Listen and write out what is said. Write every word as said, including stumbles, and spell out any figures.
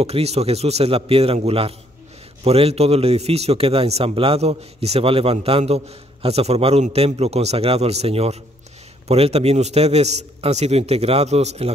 Cristo Jesús es la piedra angular. Por él todo el edificio queda ensamblado y se va levantando hasta formar un templo consagrado al Señor. Por él también ustedes han sido integrados en la